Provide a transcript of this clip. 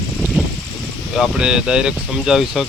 આપણે ડાયરેક્ટ સમજાવી શકીએ.